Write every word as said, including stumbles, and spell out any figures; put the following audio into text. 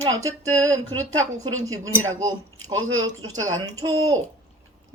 어쨌든 그렇다고 그런 기분이라고. 거기서조차 나는 초.